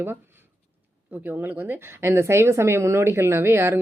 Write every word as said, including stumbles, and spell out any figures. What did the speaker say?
Okay, உங்களுக்கு வந்து இந்த சைவ சமய முன்னோடிகள்னாவே யார்?